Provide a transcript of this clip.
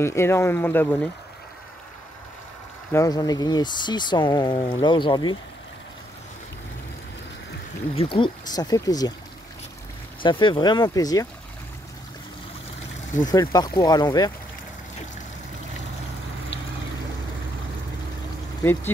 Énormément d'abonnés. Là, j'en ai gagné 6 là aujourd'hui. Du coup, ça fait plaisir. Ça fait vraiment plaisir. Je vous fais le parcours à l'envers. Mes petits